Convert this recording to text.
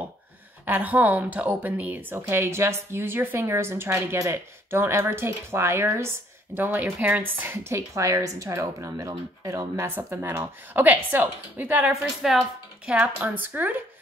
At home to open these, okay? Just use your fingers and try to get it. Don't ever take pliers, and don't let your parents take pliers and try to open them. It'll mess up the metal. Okay, so we've got our first valve cap unscrewed.